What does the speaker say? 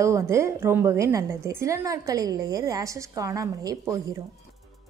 வந்து ரொம்பவே நல்லது. சில நாட்களிலேயே ரேஷஸ் காணாமலேயே போகிறோம்.